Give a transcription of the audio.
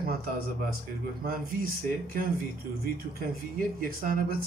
مان تازە باس کرد، گوتمان V3 کەم V2، V2 کەم V1 یەکسانە بە.